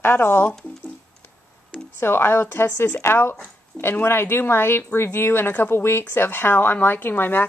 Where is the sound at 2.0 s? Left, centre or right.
Left.